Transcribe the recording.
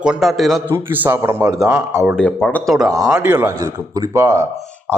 கொண்டாட்டையெல்லாம் தூக்கி சாப்பிட்ற மாதிரி தான் அவருடைய படத்தோட ஆடியோ லான்ச் இருக்கும். குறிப்பாக.